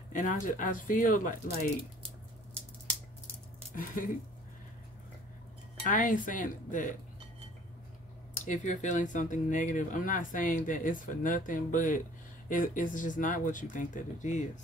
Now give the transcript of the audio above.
And I feel like I ain't saying that if you're feeling something negative, I'm not saying that it's for nothing, but it's just not what you think that it is.